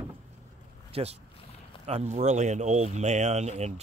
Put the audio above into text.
Just, I'm really an old man, and